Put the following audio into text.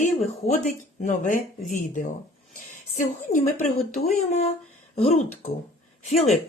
Виходить нове відео. Сьогодні ми приготуємо грудку, філе.